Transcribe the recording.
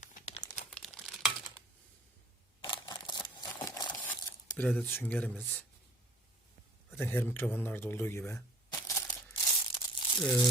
Bir adet süngerimiz. Zaten her mikrofonlarda olduğu gibi.